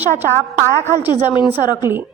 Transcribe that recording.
पायाखालची जमीन सरकली.